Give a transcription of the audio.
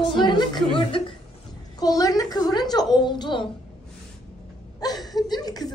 Kollarını kıvırdık. Kollarını kıvırınca oldu. Değil mi kızım?